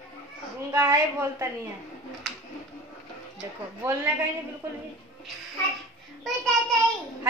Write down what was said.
गूंगा है, बोलता नहीं है। देखो बोलने का ही नहीं बिल्कुल भी।